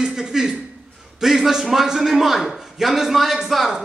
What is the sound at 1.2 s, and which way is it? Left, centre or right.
A man's voice, centre.